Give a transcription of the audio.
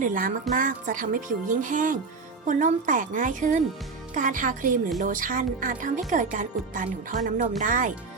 รือล้ามากๆ จะทำให้ผิวยิ่งแห้ง หัวนมแตกง่ายขึ้น การทาครีมหรือโลชั่นอาจทำให้เกิดการอุดตันของท่อน้ำนมได้